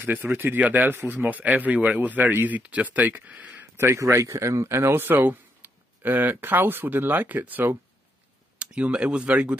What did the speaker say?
This Rhytidiadelphus moss everywhere. It was very easy to just take rake, and also cows wouldn't like it. So it was very good.